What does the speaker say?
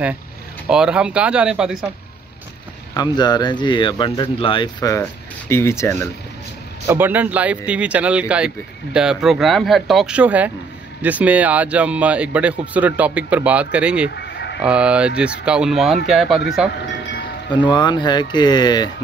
हैं। और हम कहाँ जा रहे हैं पादरी साहब? हम जा रहे हैं जी abundant life TV channel. Abundant life TV channel का एक प्रोग्राम है, टॉक शो है, जिसमें आज हम एक बड़े खूबसूरत टॉपिक पर बात करेंगे, जिसका उन्वान क्या है पादरी साहब? उन्वान है कि।